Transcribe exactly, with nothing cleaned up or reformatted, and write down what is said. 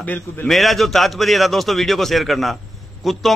बिल्कुल बिल्कुल। मेरा जो तात्पर्य था दोस्तों, वीडियो को शेयर करना, कुत्तों।